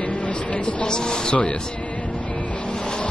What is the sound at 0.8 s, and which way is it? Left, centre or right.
Speech, left.